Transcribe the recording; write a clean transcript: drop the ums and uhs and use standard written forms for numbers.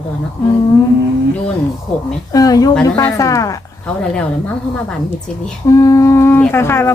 เนาะ อืม โยนโขกไหม เอออยู่ป่าซ่า เผาแล้วแล้วแล้วมาเข้ามาบ้านมิดซิลี อืมคล้ายๆว่า